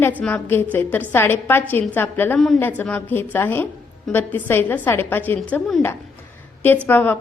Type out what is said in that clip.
मुंड्याचं माप घ्यायचं आहे, तर 5.5 इंच आपल्याला मुंड्याचं माप घ्यायचं आहे. 32 साईजला 5.5 इंच मुंडा, तेच माप.